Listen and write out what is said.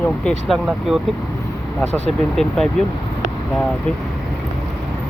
Yung case lang na Cutic, nasa 17.5 yun. Grabe.